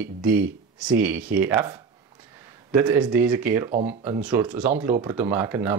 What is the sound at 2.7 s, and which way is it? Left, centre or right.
Speech, centre.